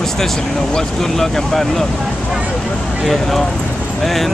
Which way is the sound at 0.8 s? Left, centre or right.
Centre.